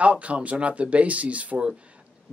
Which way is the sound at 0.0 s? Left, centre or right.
Right.